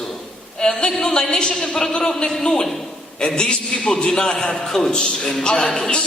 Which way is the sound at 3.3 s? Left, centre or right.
Left.